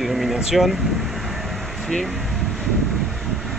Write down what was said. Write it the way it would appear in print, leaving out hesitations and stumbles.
Iluminación, ¿sí?